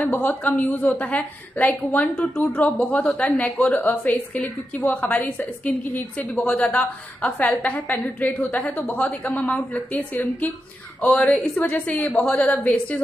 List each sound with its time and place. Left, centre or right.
0.0 s a woman's voice: left
11.1 s a woman's voice: centre